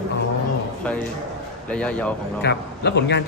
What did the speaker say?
อ๋อ ไประยะยาวของเรา ครับแล้วผลงาน